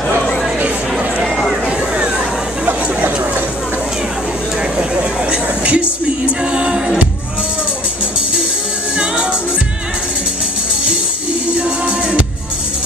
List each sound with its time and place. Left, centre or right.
0.9 s a sound: centre
1.7 s vehicle: right
2.6 s chatter: right
4.7 s music: right
8.9 s music: right
11.4 s music: right